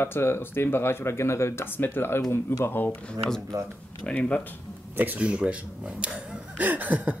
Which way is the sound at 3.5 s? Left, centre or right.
Right.